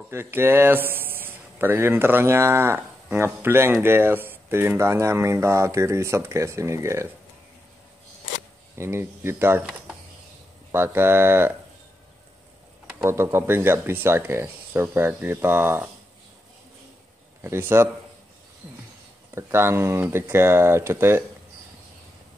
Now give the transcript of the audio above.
Oke guys, printernya ngeblank guys, tintanya minta di reset guys ini guys. Ini kita pakai fotokopi nggak bisa guys. Coba kita reset, tekan 3 detik.